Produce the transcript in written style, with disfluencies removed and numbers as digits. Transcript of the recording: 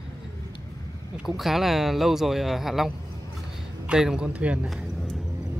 Cũng khá là lâu rồi ở Hạ Long. Đây là một con thuyền này.